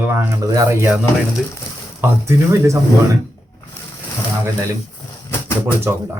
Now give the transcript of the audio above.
വാങ്ങേണ്ടത് അറിയാന്ന് പറയുന്നത് അതിനും വലിയ സംഭവമാണ്. അപ്പൊ നമുക്ക് എന്തായാലും ഇത് പൊളിച്ചോക്കട്ടാ.